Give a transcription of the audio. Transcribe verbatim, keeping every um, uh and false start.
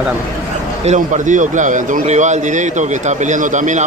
Era un partido clave ante un rival directo que está peleando también.